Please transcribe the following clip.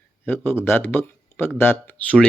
बघ बघ दात, बघ बघ दात सुळे.